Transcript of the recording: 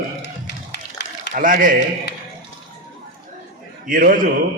అలాగే ఈరోజు.